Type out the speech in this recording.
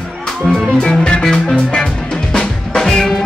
(no speech)